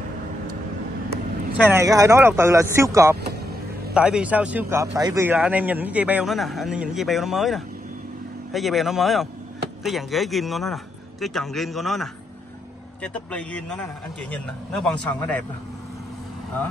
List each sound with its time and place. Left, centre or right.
1.6 s speech: centre
3.2 s vehicle: right
3.9 s speech: centre